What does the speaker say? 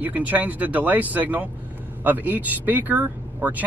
You can change the delay signal of each speaker or